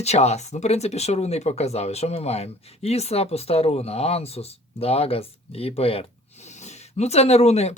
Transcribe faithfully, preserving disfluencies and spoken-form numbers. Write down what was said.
Час. Ну, в принципі, що руни й показали. Що ми маємо? Іса, пуста руна, Ансус, Дагас і Перт. Ну, це не руни.